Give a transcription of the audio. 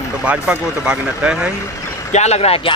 तो भाजपा को तो भागना तय है ही। क्या लग रहा है कि?